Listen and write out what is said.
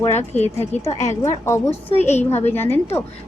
বড়া খেয়ে থাকি। তো একবার অবশ্যই এইভাবে জানেন তো।